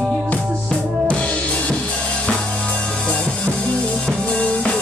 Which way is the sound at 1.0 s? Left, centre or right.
Centre.